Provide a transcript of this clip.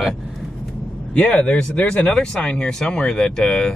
Yeah, there's another sign here somewhere that